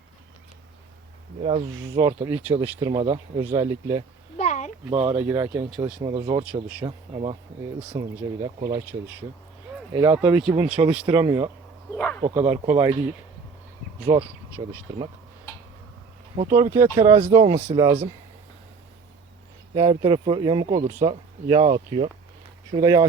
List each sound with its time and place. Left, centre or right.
1.4 s speech: right
4.4 s a sound: left
4.9 s speech: right
5.3 s speech: centre
6.4 s speech: centre
6.8 s speech: right
8.7 s speech: centre
11.3 s speech: right
11.9 s speech: centre
12.2 s speech: right
14.1 s speech: centre
16.5 s speech: centre
19.7 s speech: right